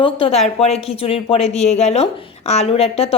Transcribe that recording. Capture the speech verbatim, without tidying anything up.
তো তারপরে খিচুড়ির পরে দিয়ে গেল আলুর একটা।